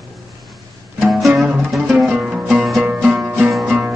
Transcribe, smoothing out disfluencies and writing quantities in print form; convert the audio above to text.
(no speech)